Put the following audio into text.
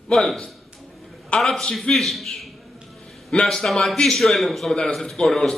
Μάλιστα. Άρα ψηφίζεις να σταματήσει ο έλεγχος των μεταναστευτικών ροών.